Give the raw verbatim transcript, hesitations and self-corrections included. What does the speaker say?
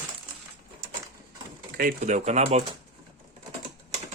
Ok, pudełko na bok.